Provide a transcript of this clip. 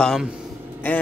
And